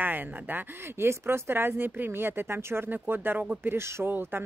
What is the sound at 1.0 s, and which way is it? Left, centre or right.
Speech, right.